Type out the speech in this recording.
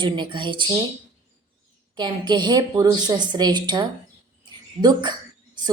અર્જુનને કહે છે, કેમ કે હે પુરુષ શ્રેષ્ઠ, દુઃખ.